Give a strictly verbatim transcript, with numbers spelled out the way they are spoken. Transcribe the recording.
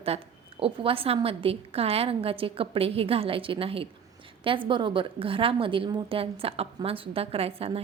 उपवासामध्ये काळ्या रंगाचे कपडे हे घालायचे नाहीत. त्याचबरोबर घरामधील मोठ्यांचा अपमानसुद्धा करायचा नाही.